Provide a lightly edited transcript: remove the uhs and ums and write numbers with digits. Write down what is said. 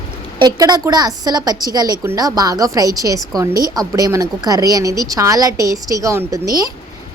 ఎక్కడా కూడా అస్సలు పచ్చిగా లేకుండా బాగా ఫ్రై చేసుకోండి. అప్పుడే మనకు కర్రీ అనేది చాలా టేస్టీగా ఉంటుంది.